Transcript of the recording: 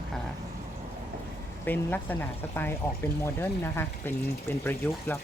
ค่ะ เป็นลักษณะสไตล์ออกเป็นโมเดิร์นนะคะ เป็นประยุกต์แล้ว